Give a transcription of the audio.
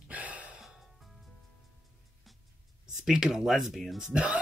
Speaking of lesbians.